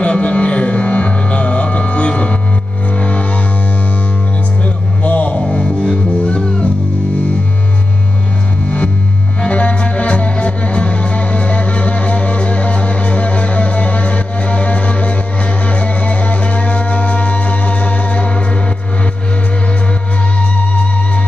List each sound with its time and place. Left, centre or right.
0.0 s music: left
5.0 s music: left
5.5 s music: centre
9.5 s music: left